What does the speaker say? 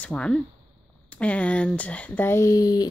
One, and they